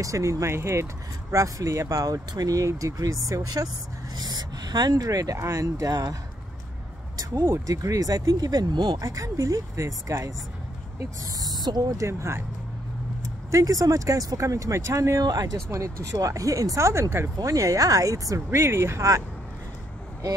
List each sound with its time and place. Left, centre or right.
0.0 s speech: right
7.4 s speech: right
11.4 s a sound: right
12.0 s speech: right
15.2 s speech: right
15.7 s speech: right
18.5 s speech: right